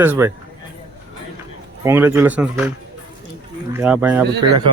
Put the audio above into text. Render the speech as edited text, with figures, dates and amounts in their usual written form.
ભાઈ, કોંગ્રેચ્યુલેશન્સ ભાઈ. આ ભાઈ આપણે પેડા.